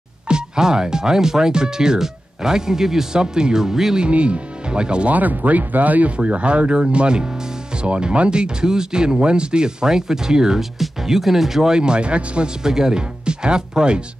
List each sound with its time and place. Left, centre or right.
0.3 s speech: centre
4.0 s speech: right
5.1 s speech: right
6.1 s speech: right
12.6 s speech: centre